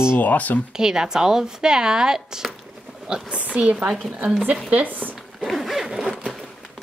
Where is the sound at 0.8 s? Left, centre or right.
Centre.